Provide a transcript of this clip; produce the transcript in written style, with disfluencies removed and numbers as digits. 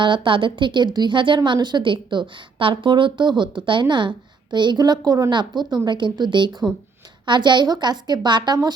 তাদের থেকে 2000 মানুষও দেখতো, তারপরও তো হতো, তাই না? তো এগুলো করো না আপু, তোমরা কিন্তু দেখো। আর যাই হোক, আজকে বাটা।